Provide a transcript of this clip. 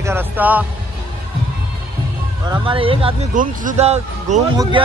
का रास्ता। और हमारे एक आदमी गुम हो गया।